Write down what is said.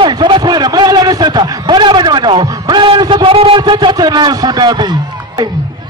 So bɛtuma dɛ Mayala ne center bɔdɛ abɛgyamagya hɔ Mayala ne center wɔbɛbɔ tɛtɛtɛ nanso dabi.